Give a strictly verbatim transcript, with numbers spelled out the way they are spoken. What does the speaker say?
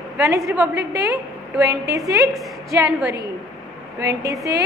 When is Republic Day? twenty-six January. twenty-six.